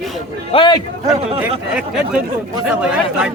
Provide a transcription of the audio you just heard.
এই।